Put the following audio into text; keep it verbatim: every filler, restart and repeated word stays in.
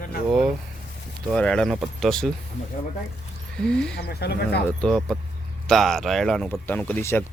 જો તો આ રાયડાનો પત્તો છે. તો આ પત્તા, રાયડાનું પત્તાનું કદી શાક.